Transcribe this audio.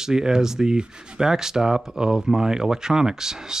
As the backstop of my electronics.